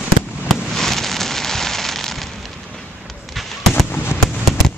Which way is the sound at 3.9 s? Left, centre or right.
Left.